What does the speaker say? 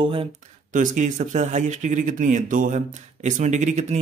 है, तो इसकी सबसे हाईएस्ट डिग्री कितनी है, 2 है। इसमें डिग्री कितनी